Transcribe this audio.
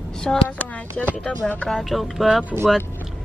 So langsung aja kita bakal coba buat.